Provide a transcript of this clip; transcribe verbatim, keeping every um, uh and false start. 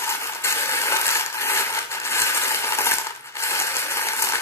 (no speech)